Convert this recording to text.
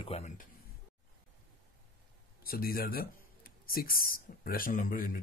Requirement. So these are the 6 rational number.